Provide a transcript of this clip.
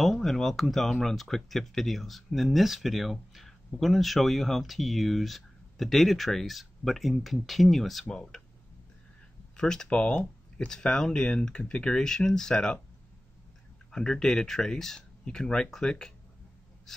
Hello and welcome to Omron's Quick Tip Videos. And in this video, we're going to show you how to use the DataTrace, but in continuous mode. First of all, it's found in Configuration and Setup. Under DataTrace, you can right-click,